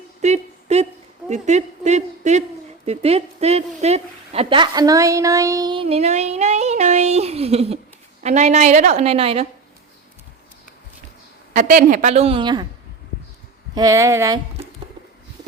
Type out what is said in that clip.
ตึ๊ดตึ๊ดตึ๊ดตึ๊ดตึ๊ดตึ๊ดตึ๊ดตึ๊ดตึ๊ดตึ๊ดอะจ๊ะอะน้อยน้อยน้อยน้อยน้อยน้อย อะน้อยน้อยเด้อดอกอะน้อยน้อยเด้อ อะเต้นให้ป้าลุงมึงอะค่ะ เฮ้ยไร